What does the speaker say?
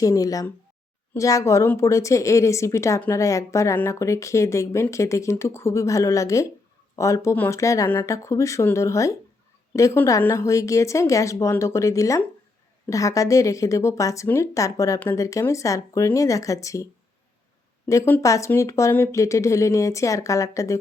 নিলাম। যা গরম পড়েছে, এই রেসিপিটা আপনারা একবার রান্না করে খেয়ে দেখবেন, খেতে কিন্তু খুবই ভালো লাগে। অল্প মশলায় রান্নাটা খুবই সুন্দর হয়। দেখুন রান্না হয়ে গিয়েছে, গ্যাস বন্ধ করে দিলাম। ঢাকা দিয়ে রেখে দেবো 5 মিনিট, তারপর আপনাদেরকে আমি সার্ভ করে নিয়ে দেখাচ্ছি। দেখুন 5 মিনিট পর আমি প্লেটে ঢেলে নিয়েছি, আর কালারটা দেখুন।